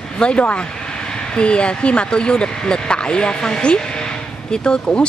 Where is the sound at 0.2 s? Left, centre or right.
Left.